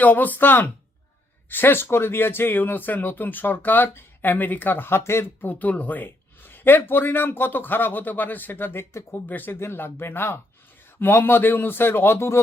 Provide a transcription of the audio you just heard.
অবস্থান শেষ করে দিয়েছে ইউনূসের নতুন সরকার আমেরিকার হাতের পুতুল হয়ে। এর পরিণাম কত খারাপ হতে পারে সেটা দেখতে খুব বেশি দিন লাগবে না। মোহাম্মদ ইউনূসের অদূর।